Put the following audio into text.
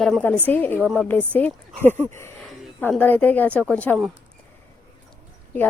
అందరం కలిసి ఇగో మా బ్లెస్సి అందరైతే ఇక కొంచెం ఇక.